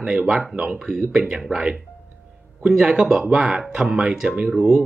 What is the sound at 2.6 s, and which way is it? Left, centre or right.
Speech, centre.